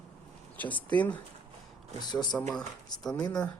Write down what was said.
Частин. Ось сама станина.